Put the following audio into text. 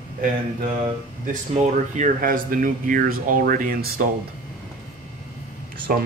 And this motor here has the new gears already installed. So I'm